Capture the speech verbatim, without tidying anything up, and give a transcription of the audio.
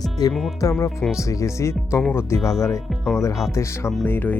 এই মুহূর্তে আমরা পৌঁছে গেছি তমরুদ্দি বাজারে, আমাদের হাতের সামনেই রয়েছে।